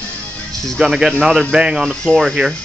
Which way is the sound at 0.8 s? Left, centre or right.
Centre.